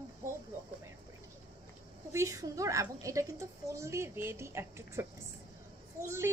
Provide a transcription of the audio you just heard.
অসম্ভব রকমের প্রিটি, খুবই সুন্দর। এবং এটা কিন্তু ফুললি রেডি একটা three piece, fully.